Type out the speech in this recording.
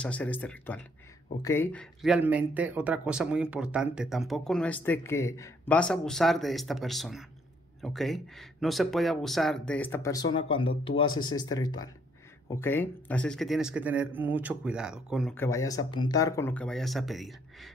Hacer este ritual, ¿ok? Realmente otra cosa muy importante, tampoco no es de que vas a abusar de esta persona, ¿ok? No se puede abusar de esta persona cuando tú haces este ritual, ¿ok? Así es que tienes que tener mucho cuidado con lo que vayas a apuntar, con lo que vayas a pedir.